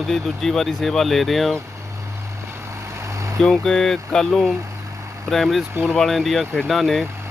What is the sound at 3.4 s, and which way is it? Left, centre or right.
Speech, centre.